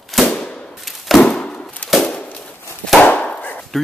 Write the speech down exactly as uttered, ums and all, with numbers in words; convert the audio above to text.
Do